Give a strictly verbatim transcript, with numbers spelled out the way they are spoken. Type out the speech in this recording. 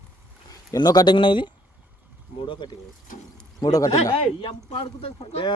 ఎన్నో కటింగ్ ఇది? మూడో కటింగ్. మూడో కటింగ్.